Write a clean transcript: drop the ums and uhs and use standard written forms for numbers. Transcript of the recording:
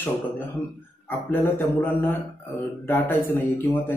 Shout on, आपल्याला त्या मुलांना डाटायचं नाही किंवा.